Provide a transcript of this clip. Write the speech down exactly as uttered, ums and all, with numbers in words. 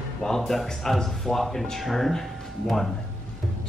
Wild ducks out as a flock and turn. One,